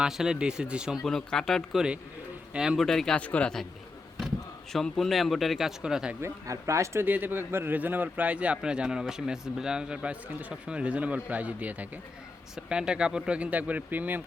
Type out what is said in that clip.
মার্শালের ড্রেসের যে সম্পূর্ণ কাট আউট করে এমব্রয়ডারি কাজ করা থাকবে, সম্পূর্ণ এমব্রয়ডারি কাজ করা থাকবে। আর প্রাইসটা দিয়ে দেবে একবার রিজনেবল প্রাইসে। আপনারা জানেন অবশ্যই মেসেজ বিলালের প্রাইস কিন্তু সবসময় রিজনেবল প্রাইসে দিয়ে থাকে। প্যান্টের কাপড়টাও কিন্তু একবারে প্রিমিয়াম।